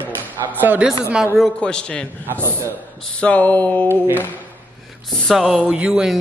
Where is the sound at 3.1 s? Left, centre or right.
Centre.